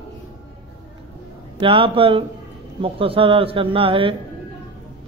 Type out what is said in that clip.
यहाँ पर मुख्तसर अर्ज़ करना है।